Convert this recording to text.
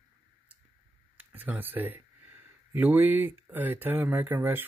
It's gonna say Louis, Italian American